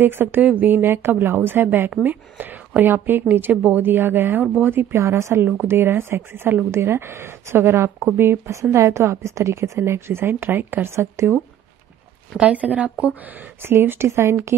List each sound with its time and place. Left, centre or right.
0.0 s a woman's voice: right
8.5 s a woman's voice: right
10.9 s a woman's voice: right
12.4 s a woman's voice: right
13.6 s a woman's voice: right